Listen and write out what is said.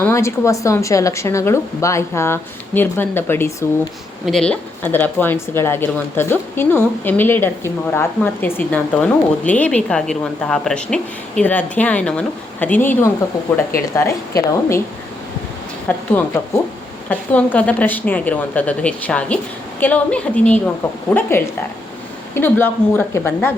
ಸಾಮಾಜಿಕ ವಾಸ್ತವಾಂಶ ಲಕ್ಷಣಗಳು, ಬಾಹ್ಯ, ನಿರ್ಬಂಧಪಡಿಸು, ಇದೆಲ್ಲ ಅದರ ಪಾಯಿಂಟ್ಸ್ಗಳಾಗಿರುವಂಥದ್ದು. ಇನ್ನು ಎಮಿಲೆ ಡರ್ಕಿಮ್ ಅವರ ಆತ್ಮಹತ್ಯೆ ಸಿದ್ಧಾಂತವನ್ನು ಓದಲೇಬೇಕಾಗಿರುವಂತಹ ಪ್ರಶ್ನೆ. ಇದರ ಅಧ್ಯಯನವನ್ನು 15 ಅಂಕಕ್ಕೂ ಕೂಡ ಕೇಳ್ತಾರೆ, ಕೆಲವೊಮ್ಮೆ 10 ಅಂಕಕ್ಕೂ. 10 ಅಂಕದ ಪ್ರಶ್ನೆ ಆಗಿರುವಂಥದ್ದು ಅದು ಹೆಚ್ಚಾಗಿ, ಕೆಲವೊಮ್ಮೆ 15 ಅಂಕಕ್ಕೂ ಕೂಡ ಕೇಳ್ತಾರೆ. ಇನ್ನು ಬ್ಲಾಕ್ 3ಕ್ಕೆ ಬಂದಾಗ.